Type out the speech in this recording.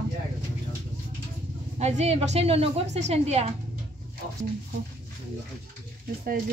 از این بخش نونوگو بس چندیه؟ خب. دوستای عزیز.